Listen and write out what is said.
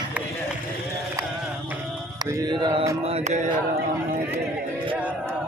Srirama Jaya Rama Jaya.